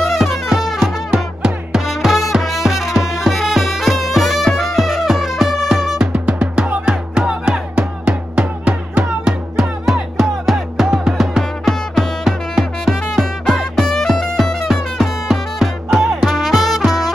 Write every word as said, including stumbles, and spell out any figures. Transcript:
(no speech)